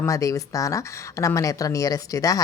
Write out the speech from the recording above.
ದೇವಸ್ಥಾನ ನಮ್ಮನೆ ಹತ್ರ ನಿಯರೆಸ್ಟ್ ಇದೆ.